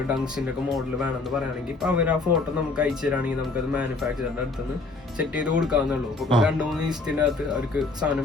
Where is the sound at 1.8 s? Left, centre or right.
Centre.